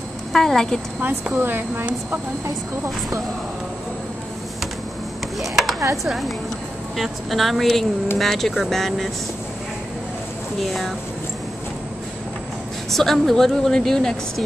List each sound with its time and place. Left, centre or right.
0.3 s a woman's voice: centre
1.3 s speech: right
5.4 s a sound: centre
6.0 s a woman's voice: centre
10.6 s a woman's voice: centre
12.9 s a woman's voice: centre